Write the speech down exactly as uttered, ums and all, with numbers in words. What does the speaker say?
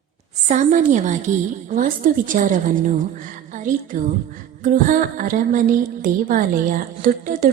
ಸಾಮಾನ್ಯವಾಗಿ ವಾಸ್ತು ವಿಚಾರವನ್ನು ಅರಿತು ಗೃಹ, ಅರಮನೆ, ದೇವಾಲಯ, ದೊಡ್ಡ ದೊಡ್ಡ.